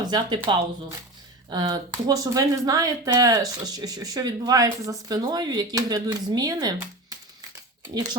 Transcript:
Взяти паузу. Того, що ви не знаєте, що відбувається за спиною, які грядуть зміни. Якщо